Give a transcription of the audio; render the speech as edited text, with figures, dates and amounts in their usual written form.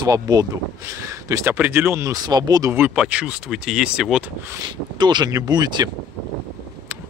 Свободу. То есть определенную свободу вы почувствуете, если вот тоже не будете.